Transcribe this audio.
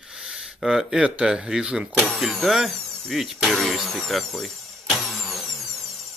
Это режим ковки льда, видите, прерывистый такой.